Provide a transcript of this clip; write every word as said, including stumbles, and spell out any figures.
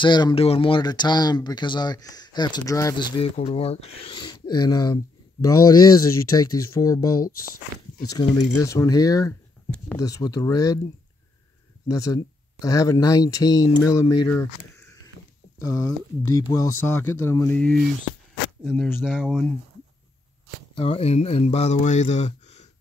Said I'm doing one at a time because I have to drive this vehicle to work. And um, but all it is is you take these four bolts. It's gonna be this one here, this with the red. And that's a I have a nineteen millimeter uh, deep well socket that I'm gonna use, and there's that one. Uh, and, and by the way, the